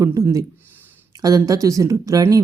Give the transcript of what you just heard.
ఉంటుంది. అదంతా చూసిన రుద్రాణి.